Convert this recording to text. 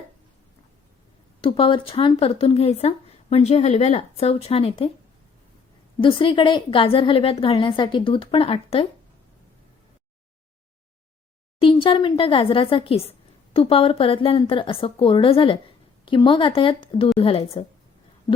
तुपावर छान परतून घ्यायचा, म्हणजे हलव्याला चव छान येते. दुसरीकडे गाजर हलव्यात घालण्यासाठी दूध पण आटतंय. 3-4 मिनिटं गाजराचा किस तुपावर परतल्यानंतर असं कोरडं झालं की मग आता यात दूध घालायचं.